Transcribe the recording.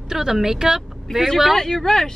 Through the makeup very well. You're good at your brush.